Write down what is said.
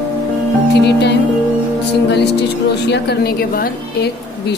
3 time single stitch crochet करने के बाद एक बीच।